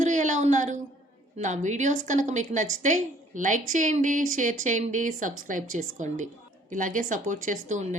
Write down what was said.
అందరూ ఎలా ఉన్నారు? నా వీడియోస్ కనుక మీకు నచ్చితే లైక్ చేయండి, షేర్ చేయండి, సబ్స్క్రైబ్ చేసుకోండి. ఇలాగే సపోర్ట్ చేస్తూ ఉండండి.